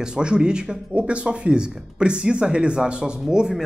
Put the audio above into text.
Pessoa jurídica ou pessoa física, precisa realizar suas movimentações